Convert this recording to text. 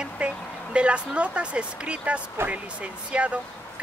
De las notas escritas por el licenciado.